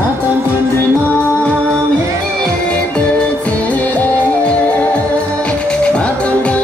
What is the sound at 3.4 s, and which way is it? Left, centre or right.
Music, left.